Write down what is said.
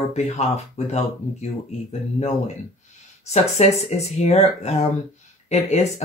Behalf without you even knowing. Success is here. It is